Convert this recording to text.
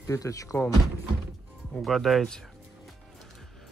Пятачком. Угадайте.